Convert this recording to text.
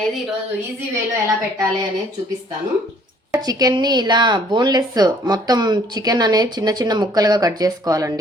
ఈరోజు ఈజీ వేలో ఎలా పెట్టాలి అనేది చూపిస్తాను. చికెన్ని ఇలా బోన్లెస్ మొత్తం చికెన్ అనేది చిన్న చిన్న ముక్కలుగా కట్ చేసుకోవాలండి.